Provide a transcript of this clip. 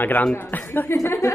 Grande.